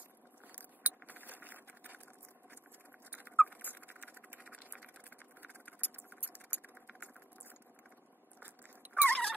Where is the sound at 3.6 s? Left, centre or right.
Right.